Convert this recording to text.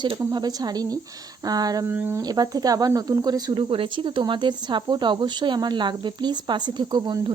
সেরকমভাবে ছাড়িনি। আর এবার থেকে আবার নতুন করে শুরু করেছি। তো তোমাদের সাপোর্ট অবশ্যই আমার লাগবে, প্লিজ পাশে থেকো বন্ধু।